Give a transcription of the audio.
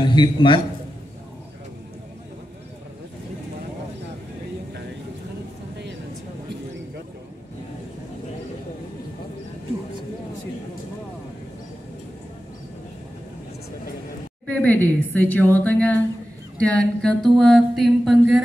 Hikmat. BPBD se-Jawa Tengah dan Ketua Tim Penggerak.